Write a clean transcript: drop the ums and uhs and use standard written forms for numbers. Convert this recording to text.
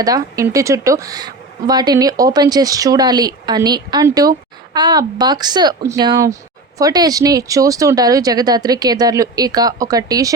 కదా ఇంటి చుట్టూ, వాటిని ఓపెన్ చేసి చూడాలి అని అంటూ ఆ బాక్స్ ఫుటేజ్ని చూస్తూ ఉంటారు జగదాత్రి కేదార్లు. ఇక ఒక టీ.